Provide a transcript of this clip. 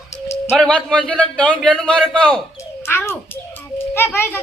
મારી વાત માનજો ને, તમે બેનું મારે પાહો. સારું. એ ભાઈ.